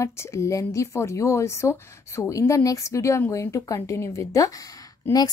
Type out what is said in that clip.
Lengthy for you also. So in the next video I'm going to continue with the next.